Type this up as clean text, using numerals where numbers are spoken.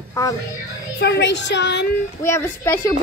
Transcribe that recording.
From Rayshawn. We have a special.